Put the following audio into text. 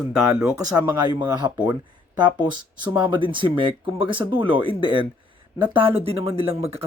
Sundalo, kasama nga yung mga Hapon. Tapos sumama din si Mek. Kumbaga sa dulo, in the end, natalo din naman nilang.